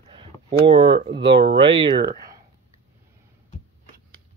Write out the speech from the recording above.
For the Raider.